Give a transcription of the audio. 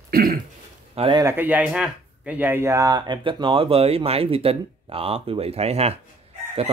Ở đây là cái dây ha, cái dây em kết nối với máy vi tính. Đó, quý vị thấy ha. Kết.